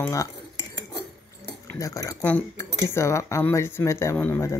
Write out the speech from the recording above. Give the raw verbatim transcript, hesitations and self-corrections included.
が。だから今、今朝はあんまり冷たいものまだ。